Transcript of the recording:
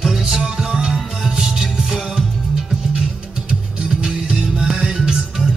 When it's all gone much too far, the way their minds.